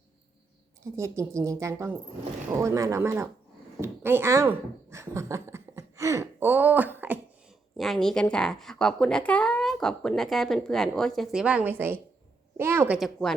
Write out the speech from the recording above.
ถ้าเฮ็ดจริงๆจังๆต้อง โอ้ยมาแล้วมาแล้ว ไม่เอา โอ้ย ย่างหนีกันค่ะ ขอบคุณนะคะ ขอบคุณนะคะเพื่อนๆ โอ้ยจักสิวางไว้ใส่ แมวก็จะกวน